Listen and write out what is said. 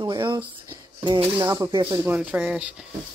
Somewhere else, man, you know, I'm prepared for it to go in the trash.